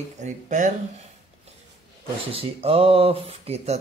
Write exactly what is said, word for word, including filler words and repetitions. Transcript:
Repair, posisi off, kita.